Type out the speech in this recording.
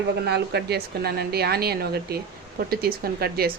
ఒక 4 కట్ చేసుకున్నానండి. ఆనియన్ ఒకటి పొట్టు తీసుకొని కట్ చేసుకున్నాను.